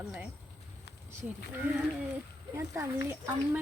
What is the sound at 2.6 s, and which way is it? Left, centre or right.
Speech, right.